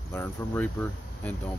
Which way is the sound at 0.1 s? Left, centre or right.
Centre.